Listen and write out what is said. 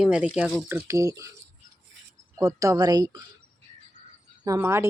விதைக்காக விட்ருக்கேன். கொத்தவரை நான் மாடி.